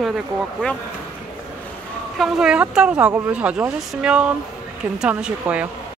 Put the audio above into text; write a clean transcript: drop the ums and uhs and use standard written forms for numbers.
될 것 같고요. 평소에 핫자로 작업을 자주 하셨으면 괜찮으실 거예요.